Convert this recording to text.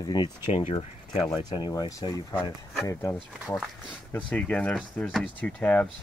If you need to change your tail lights anyway, so you probably may have done this before. You'll see again, there's these two tabs.